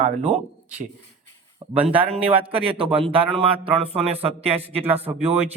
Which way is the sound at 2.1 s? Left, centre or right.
Centre.